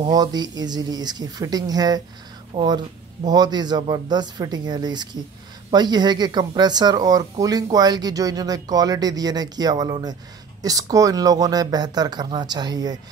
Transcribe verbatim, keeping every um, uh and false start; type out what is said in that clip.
बहुत ही इजीली इसकी फ़िटिंग है और बहुत ही ज़बरदस्त फ़िटिंग है इसकी। भाई ये है कि कंप्रेसर और कूलिंग कॉइल की जो इन्होंने क्वालिटी दी है ना किया वालों ने, इसको इन लोगों ने बेहतर करना चाहिए।